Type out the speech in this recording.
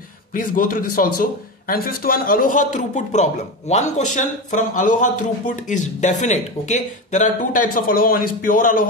Please go through this also. And fifth one, Aloha throughput problem. One question from Aloha throughput is definite. Okay, there are two types of Aloha. One is pure Aloha.